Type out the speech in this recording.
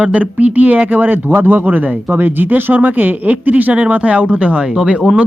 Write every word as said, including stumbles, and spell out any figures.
পিটিয়ে একেবারে ধোয়া ধোয়া করে দেয়। তবে জিতেশ শর্মাকে একত্রিশ রানের মাথায় আউট হতে হয়। তবে অন্য।